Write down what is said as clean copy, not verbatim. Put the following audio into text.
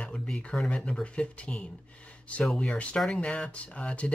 That would be current event number 15. So we are starting that today.